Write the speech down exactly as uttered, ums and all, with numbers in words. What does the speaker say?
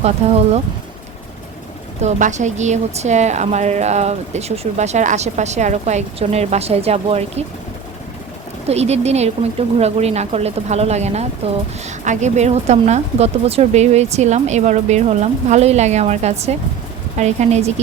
কথা হলো। তো বাসায় গিয়ে হচ্ছে আমার শ্বশুর বাসার আশেপাশে আরও কয়েকজনের বাসায় যাব আর কি। তো ঈদের দিন এরকম একটু ঘোরাঘুরি না করলে তো ভালো লাগে না। তো আগে বের হতাম না, গত বছর বের হয়েছিলাম, এবারও বের হলাম, ভালোই লাগে আমার কাছে। আর এখানে এই যে।